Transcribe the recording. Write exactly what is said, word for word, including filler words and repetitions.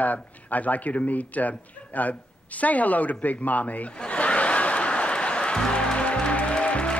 Uh, I'd like you to meet, uh, uh, say hello to Big Mommy.